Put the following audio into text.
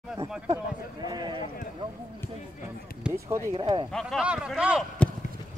Де си ходи играе?